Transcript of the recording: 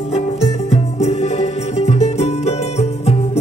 (no speech)